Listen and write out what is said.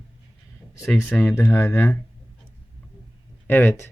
87 hala. Evet.